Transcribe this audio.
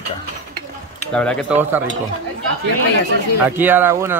La verdad que todo está rico. Aquí a la una.